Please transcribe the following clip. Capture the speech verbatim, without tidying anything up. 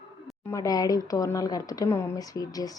మా డాడీ తోరణాలు కడుతుంటే మా మమ్మీ స్వీట్ చేస్తుంది.